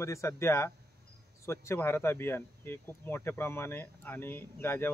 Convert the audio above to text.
मध्ये सध्या स्वच्छ भारत अभियान हे खूप मोठ्या प्रमाणे आणि गाजा.